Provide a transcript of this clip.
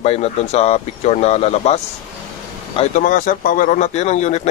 Na doon sa picture na lalabas. Ito mga sir, power on natin ang unit na.